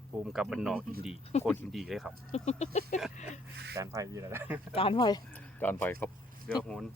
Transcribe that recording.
ภูมิกับบ้านนอกอินดี้โคตรอินดี้เลยครับ จานไพ่มีอะไร จานไว้ การไปครับ เรือโหน